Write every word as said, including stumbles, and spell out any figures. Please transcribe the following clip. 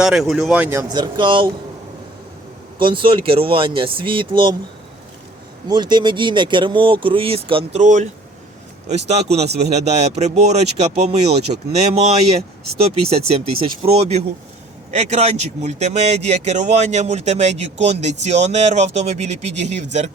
Регулюванням дзеркал, консоль керування світлом, мультимедійне кермо, круїз-контроль. Ось так у нас виглядає приборочка, помилочок немає, сто п'ятдесят сім тисяч пробігу. Екранчик мультимедіа, керування мультимедією, кондиціонер в автомобілі, підігрів дзеркал.